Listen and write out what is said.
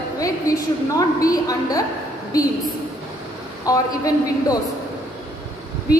Earthquake, we should not be under beams or even windows. We